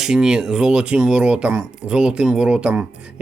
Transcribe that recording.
Золотим воротам.